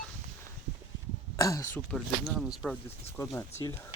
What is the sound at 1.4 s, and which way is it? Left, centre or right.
Speech, centre.